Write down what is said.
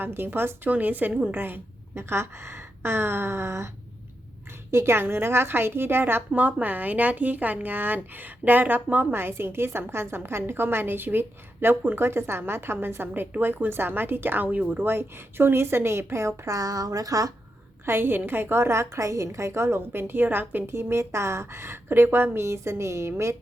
จริงเพราะช่วงนี้เซนส์คุณแรงนะคะ อีกอย่างหนึ่งนะคะ ใครที่ได้รับมอบหมายหน้าที่การงาน ได้รับมอบหมายสิ่งที่สำคัญสำคัญเข้ามาในชีวิต แล้วคุณก็จะสามารถทำมันสำเร็จด้วย คุณสามารถที่จะเอาอยู่ด้วย ช่วงนี้เสน่ห์แพรวๆนะคะ ใครเห็นใครก็รัก ใครเห็นใครก็หลงเป็นที่รักเป็นที่เมตตาเขาเรียกว่ามีเสน่ห์เมต